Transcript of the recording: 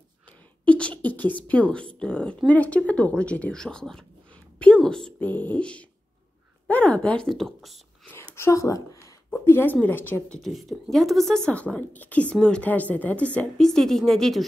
2x plus 4 mürəkkəbə doğru gedək uşaqlar. Plus 5 bərabərdir 9. Uşaqlar, bu biraz mürəkkəbdir, düzdür. Yadınızda saxlayın, x mötərizədədirsə, biz dedik nə dedik?